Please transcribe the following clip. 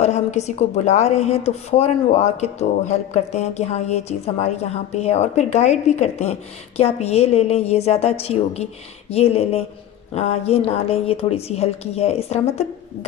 और हम किसी को बुला रहे हैं तो फ़ौरन वो आके तो हेल्प करते हैं कि हाँ ये चीज़ हमारी यहाँ पे है, और फिर गाइड भी करते हैं कि आप ये ले लें, ये ज़्यादा अच्छी होगी, ये ले लें, ये ना लें, ये थोड़ी सी हल्की है, इस तरह मतलब।